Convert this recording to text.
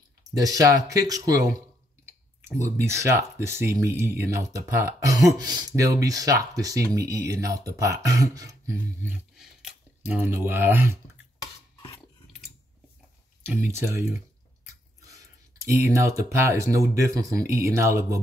The Shy Kicks crew would be shocked to see me eating out the pot. They'll be shocked to see me eating out the pot. I don't know why. Let me tell you. Eating out the pot is no different from eating out of a